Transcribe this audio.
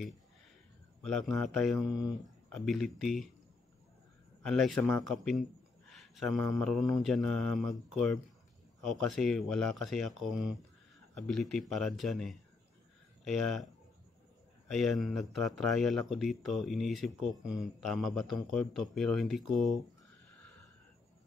Wala nga tayong ability. Unlike sa mga marunong dyan na mag-curve, ako kasi wala kasi akong ability para dyan eh. Kaya ayan, nagtra-trial ako dito. Iniisip ko kung tama ba tong curve to, pero hindi ko.